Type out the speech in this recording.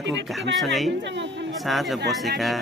घामसँगै साँझ बसेका।